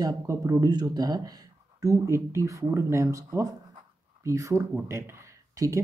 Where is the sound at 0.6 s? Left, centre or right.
Right.